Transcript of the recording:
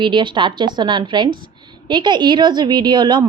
Video start చేస్తున్నాను friends. ఇక ఈరోజు వీడియోలో